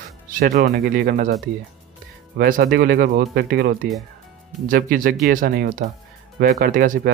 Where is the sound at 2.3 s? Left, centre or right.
Right.